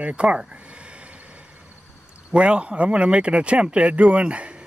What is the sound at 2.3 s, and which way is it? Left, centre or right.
Speech, right.